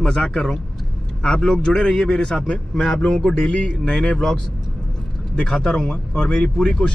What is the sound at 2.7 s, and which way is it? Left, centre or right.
Speech, centre.